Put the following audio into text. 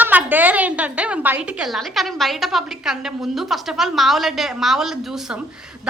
మా డేర్ ఏంటంటే మేము బయటికి వెళ్ళాలి, కానీ బయట పబ్లిక్ కంటే ముందు first of all మా వాళ్ళ చూస్తాం.